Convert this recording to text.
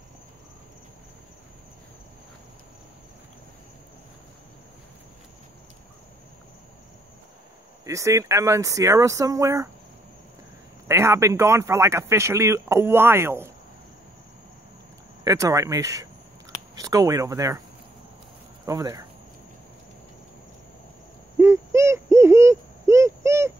You seen Emma and Sierra somewhere? They have been gone for like officially a while. It's alright, Mish. Just go wait over there. Over there.